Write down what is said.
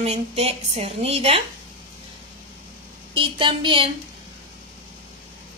Cernida y también.